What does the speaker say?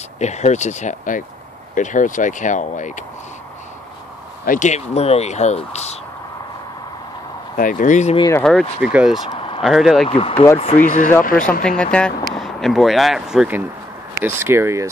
It hurts as hell, like, it hurts like hell, like it really hurts. Like, the reason being it hurts because I heard that, like, your blood freezes up or something like that. And boy, that freaking is scary as